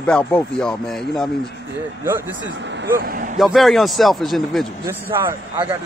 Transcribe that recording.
About both of y'all, man. You know what I mean? Yeah. Look, this is, look. Y'all very unselfish individuals. This is how I got.